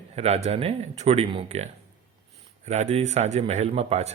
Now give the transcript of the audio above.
રાજાને છોડી મૂક્યા. રાજાજી સાંજે મહેલમાં પાછા.